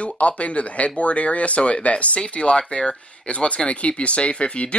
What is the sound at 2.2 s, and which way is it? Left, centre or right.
Speech, left.